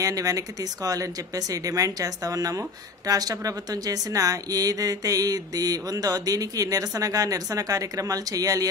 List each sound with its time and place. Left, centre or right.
0.0 s speech: right